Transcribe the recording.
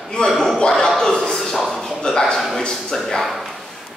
因为乳管要24小时通着氮气维持正压。